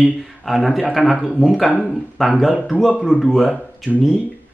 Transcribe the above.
Nanti akan aku umumkan tanggal 22 Juni.